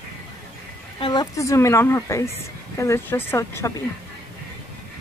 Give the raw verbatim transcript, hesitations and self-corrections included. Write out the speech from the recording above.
I love to zoom in on her face because it's just so chubby.